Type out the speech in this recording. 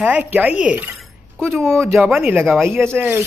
है क्या ये? कुछ वो जाबा नहीं लगा भाई वैसे।